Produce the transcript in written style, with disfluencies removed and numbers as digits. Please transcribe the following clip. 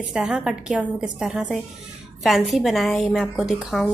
किस तरह कट किया और उसको किस तरह से फैंसी बनाया, ये मैं आपको दिखाऊंगी।